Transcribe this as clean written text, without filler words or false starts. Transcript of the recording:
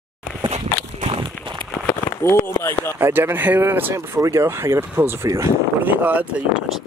Oh my god. Alright, Devin, hey, wait a second before we go, I got a proposal for you. What are the odds that you touch